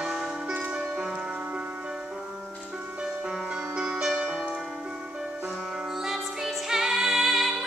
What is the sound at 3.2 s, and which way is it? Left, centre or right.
Music, centre.